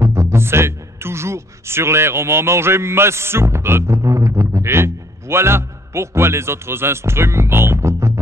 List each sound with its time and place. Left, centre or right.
0.0 s speech: right